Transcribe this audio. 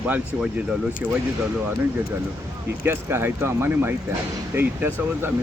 बाल शिवाजी झालो, शिवाजी झालो, औरंगजेब झालो. इतिहास काय आहे तो आम्हाला माहीत आहे. त्या इतिहासावरच आम्ही.